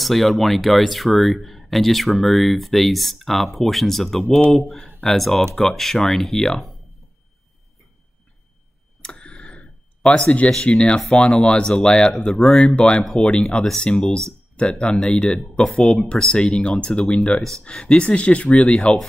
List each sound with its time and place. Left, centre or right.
0.0 s speech: centre
9.2 s a sound: centre
10.0 s speech: centre
12.3 s speech: centre
12.5 s speech: left
13.0 s speech: centre
13.4 s speech: centre
17.6 s speech: centre